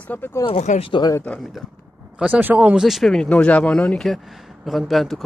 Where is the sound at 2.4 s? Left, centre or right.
Right.